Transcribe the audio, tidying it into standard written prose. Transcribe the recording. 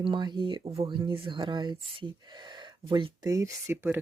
Магії у вогні згорають всі вольти, всі.